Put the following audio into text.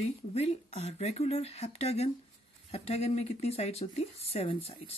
Will a regular heptagon, heptagon में कितनी sides होती है? 7 साइड्स।